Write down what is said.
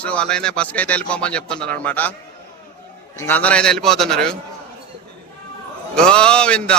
వాళ్ళైనా బస్కి అయితే వెళ్ళిపోమని చెప్తున్నారు అనమాట. ఇంక అందరూ అయితే వెళ్ళిపోతున్నారు. గోవింద.